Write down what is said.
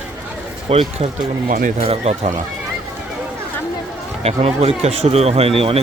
পরীক্ষার তো কোনো মানে থাকার কথা না, এখনো পরীক্ষা শুরু হয়নি, অনেক।